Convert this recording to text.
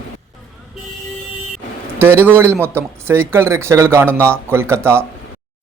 തെരുവുകളിൽ മൊത്തം സൈക്കിൾ റിക്ഷകൾ കാണുന്ന കൊൽക്കത്ത.